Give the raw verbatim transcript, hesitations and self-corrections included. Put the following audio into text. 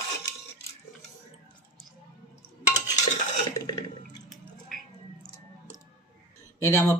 ଇନି ଆମ।